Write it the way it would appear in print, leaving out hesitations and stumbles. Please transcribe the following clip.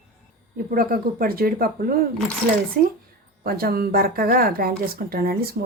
ఇప్పుడు ఒక గుప్పడి జీడిపప్పులు మిక్సీలో వేసి కొంచెం బరకగా గ్రైండ్ చేసుకుంటానండి.